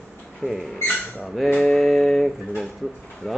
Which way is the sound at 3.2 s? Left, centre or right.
Centre.